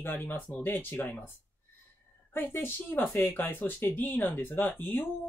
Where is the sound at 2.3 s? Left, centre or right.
Left.